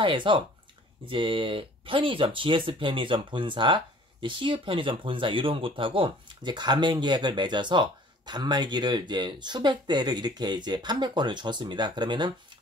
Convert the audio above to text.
에서 이제 편의점, GS 편의점 본사, 이제 CU 편의점 본사 이런 곳하고 이제 가맹 계약을 맺어서 단말기를 이제 수백 대를 이렇게 이제 판매권을 줬습니다. 그러면은